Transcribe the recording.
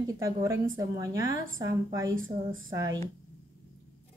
Kita goreng semuanya sampai selesai.